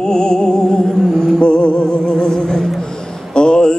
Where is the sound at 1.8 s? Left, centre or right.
Left.